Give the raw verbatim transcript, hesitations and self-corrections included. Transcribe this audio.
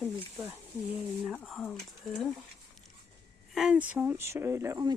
Da yerini aldı. En son şöyle onu.